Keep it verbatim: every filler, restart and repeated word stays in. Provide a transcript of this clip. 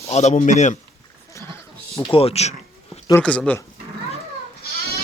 Adamım benim. Bu koç. Dur kızım dur.